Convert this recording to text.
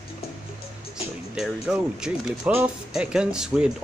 So there we go, Jigglypuff, Ekans with